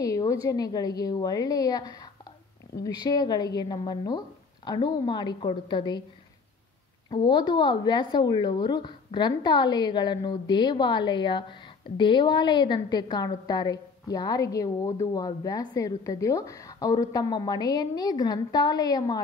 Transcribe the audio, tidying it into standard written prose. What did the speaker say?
ಯೋಜನೆಗಳಿಗೆ, ಒಳ್ಳೆಯ ವಿಷಯಗಳಿಗೆ ನಮ್ಮನ್ನು ಅನುವು ಮಾಡಿಕೊಡುತ್ತದೆ. ಓದುವ ಹವ್ಯಾಸವುಳ್ಳವರು ಗ್ರಂಥಾಲಯಗಳನ್ನು ದೇವಾಲಯದಂತೆ ಕಾಣುತ್ತಾರೆ. ಯಾರಿಗೆ ಓದುವ ಹವ್ಯಾಸ ಇರುತ್ತದೆಯೋ ಅವರು ತಮ್ಮ ಮನೆಯನ್ನೇ ಗ್ರಂಥಾಲಯ.